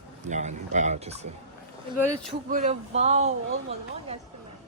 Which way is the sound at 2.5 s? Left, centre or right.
Centre.